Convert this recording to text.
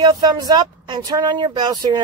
Thumbs up and turn on your bell so you're